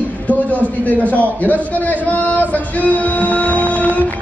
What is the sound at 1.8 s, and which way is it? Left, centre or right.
Music, left.